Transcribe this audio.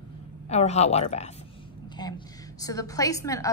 our hot water bath. Okay, so the placement